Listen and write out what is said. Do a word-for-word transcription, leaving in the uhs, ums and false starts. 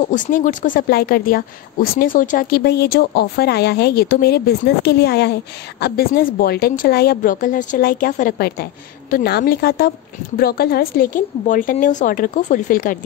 उसने गुड्स को सप्लाई कर दिया। उसने सोचा कि भाई ये जो ऑफ़र आया है ये तो मेरे बिजनेस के लिए आया है, अब बिजनेस बॉल्टन चलाए या ब्रोकलहर्स्ट चलाए क्या फ़र्क पड़ता है। तो नाम लिखा था ब्रोकलहर्स्ट, लेकिन बॉल्टन ने उस ऑर्डर को फुलफिल कर दिया।